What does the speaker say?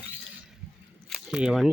ఇవన్నీ.